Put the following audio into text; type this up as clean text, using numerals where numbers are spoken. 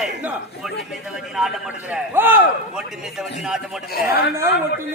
ஒட்டு மீச வச்சு நாட்டம் போட்டுக்கிற. ஓ. ஒட்டு மீச வச்சு நாட்டம் போட்டுக்கிற. நான் ஒட்டு.